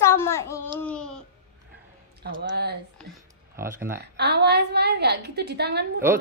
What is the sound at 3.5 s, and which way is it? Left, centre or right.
Speech, centre.